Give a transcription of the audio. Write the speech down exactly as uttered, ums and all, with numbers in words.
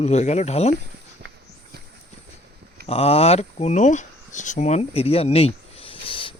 হয়ে গেল ঢালান, আর কোনো সমান এরিয়া নেই।